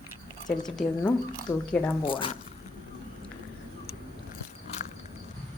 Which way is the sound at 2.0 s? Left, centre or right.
Left.